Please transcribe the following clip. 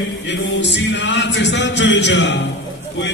njegovog sina Ace Stančevića, koji